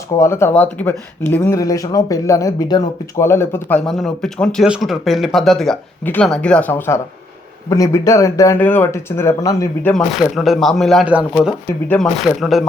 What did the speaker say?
చేసుకోవాలి. తర్వాతకి లివింగ్ రిలేషన్లో పెళ్ళి అనేది బిడ్డను ఒప్పించుకోవాలా, లేకపోతే 10 మందిని ఒప్పించుకొని చేసుకుంటారు పెళ్ళి పద్ధతిగా. గిట్లా గిదా సంసారం. ఇప్పుడు నీ బిడ్డ రెడ్ హ్యాండ్గా పట్టించింది, రేపన్నా నీ బిడ్డ మనసులో ఎట్లుంటుంది? మా అమ్మ ఇలాంటిది అనుకోదు. నీ బిడ్డ మనసులో ఎట్లుంటుంది?